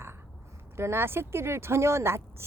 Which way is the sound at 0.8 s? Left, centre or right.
Right.